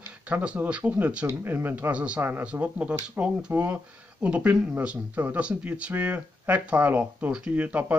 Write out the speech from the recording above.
Kann das natürlich auch nicht im Interesse sein. Also wird man das irgendwo unterbinden müssen. So, das sind die zwei Eckpfeiler, durch die der